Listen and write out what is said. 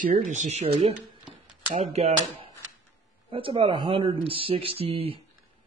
Here, just to show you, I've got, that's about 160